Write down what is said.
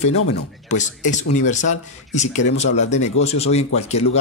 Fenómeno, pues es universal y si queremos hablar de negocios hoy en cualquier lugar.